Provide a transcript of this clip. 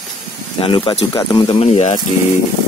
Jangan lupa juga teman-teman ya di